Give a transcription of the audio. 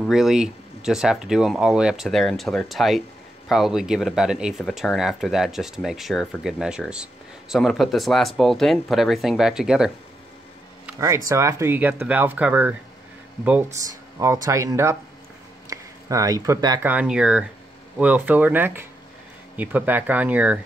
Really just have to do them all the way up to there until they're tight. Probably give it about an eighth of a turn after that just to make sure for good measures. So I'm going to put this last bolt in, put everything back together. All right, so after you get the valve cover bolts all tightened up, you put back on your oil filler neck, you put back on your